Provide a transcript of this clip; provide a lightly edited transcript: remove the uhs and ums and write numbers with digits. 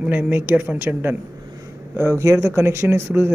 Make your function done. Here the connection is through the